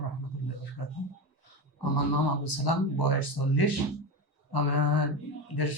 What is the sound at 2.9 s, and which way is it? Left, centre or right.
Speech, left.